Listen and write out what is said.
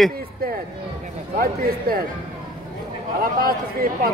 Pisteet. Sai pisteet. Älä päästä sviippaa.